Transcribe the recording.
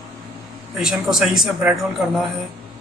Patient को सही से ब्रेड रोल करना है।